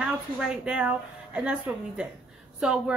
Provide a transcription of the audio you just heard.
How to right now, and that's what we did. So we're